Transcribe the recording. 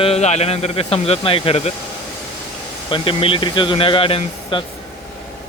झाल्यानंतर ते समजत नाही खरं तर, पण ते मिलिटरीच्या जुन्या गाड्यांचाच.